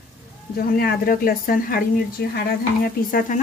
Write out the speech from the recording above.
जो हमने अदरक लहसुन हरी मिर्ची हरा धनिया पीसा था ना।